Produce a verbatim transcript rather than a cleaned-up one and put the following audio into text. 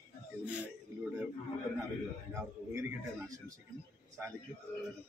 ഇതിന് ഇതിലൂടെ കിട്ടുന്ന അറിവ് എല്ലാവർക്കും ഉപകരിക്കട്ടെ എന്ന് ആശംസിക്കുന്നു. സാലിക്കും അതുപോലെ തന്നെ.